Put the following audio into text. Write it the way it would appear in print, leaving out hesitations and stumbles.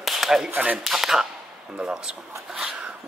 8, and then pat, pat on the last one like that.